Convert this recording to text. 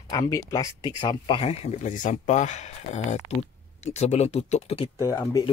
Ambil plastik sampah eh, ambil plastik sampah. Sebelum tutup tu kita ambil.